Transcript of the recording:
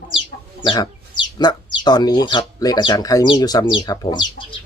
นะครับณตอนนี้ครับเลขอาจารย์ไข่มีอยู่ซ้ำนี้ครับผม